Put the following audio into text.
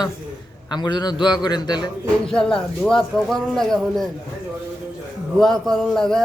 আমার জন্য দোয়া করেন তাহলে। ইনশাল্লাহ দোয়া তো করুন লাগে, শোনেন, দোয়া করুন লাগে।